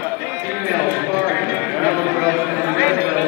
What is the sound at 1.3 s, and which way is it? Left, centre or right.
Clip-clop, right.